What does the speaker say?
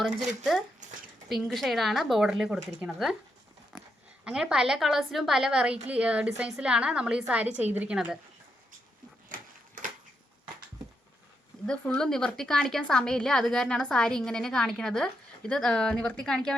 Orange വിത്ത് pink ഷെയ്ഡാണ് ബോർഡറിൽ കൊടുത്തിരിക്കുന്നത്. അങ്ങനെ പല കളേഴ്സിലും പല വെറൈറ്റി ഡിസൈൻസിലാണ് നമ്മൾ ഈ സാരി ചെയ്തിരിക്കുന്നത്. ഇത് ഫുള്ളും നിവർത്തി കാണിക്കാൻ സമയമില്ല, അത് കാരണമാണ് സാരി ഇങ്ങനെ തന്നെ കാണിക്കണത്. ഇത് നിവർത്തി കാണിക്കാൻ.